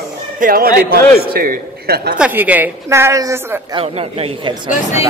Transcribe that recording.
Hey, I want to be part of this too. Stuff you gay. No, it's just, oh, no, you can't. Sorry.